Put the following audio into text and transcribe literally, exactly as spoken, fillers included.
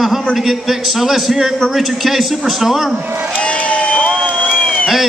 Hummer to get fixed, so let's hear it for Richard K. Superstar. Hey.